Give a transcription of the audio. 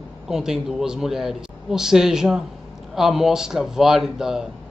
contém duas mulheres. Ou seja, a amostra válida.